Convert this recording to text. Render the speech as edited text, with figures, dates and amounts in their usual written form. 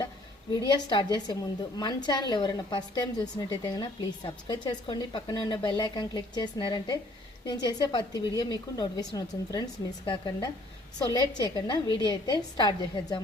Video start చేసే ముందు మన ఛానల్ ఎవరైనా ఫస్ట్ టైం చూసినట్టయితే కనుక ప్లీజ్ సబ్స్క్రైబ్ చేసుకోండి. పక్కన ఉన్న bell icon click చేసినారంటే నేను చేసే ప్రతి వీడియో మీకు నోటిఫికేషన్ వస్తుంది ఫ్రెండ్స్, మిస్ కాకుండా. సో లేట్ చేయకుండా వీడియో అయితే స్టార్ట్ చేసేద్దాం.